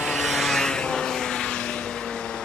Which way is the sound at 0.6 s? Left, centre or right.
Centre.